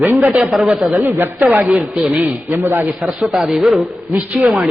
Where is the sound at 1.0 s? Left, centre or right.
Right.